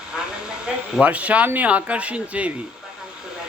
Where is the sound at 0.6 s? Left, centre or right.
Right.